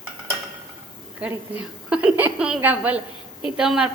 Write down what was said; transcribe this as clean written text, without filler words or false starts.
ઘડીક ઊંઘા ભલે, એ તો અમારે.